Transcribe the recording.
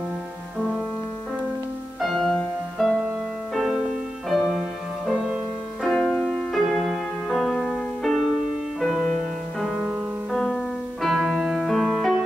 (no speech)